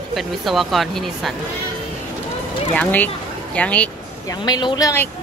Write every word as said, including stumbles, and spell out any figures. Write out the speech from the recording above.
เป็นวิศวกรที่นิสสัน ยังอีก ยังอีก ยังไม่รู้เรื่องอีก